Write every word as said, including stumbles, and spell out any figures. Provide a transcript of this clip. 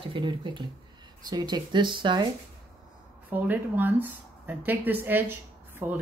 If you do it quickly. So you take this side, fold it once, then take this edge, fold it.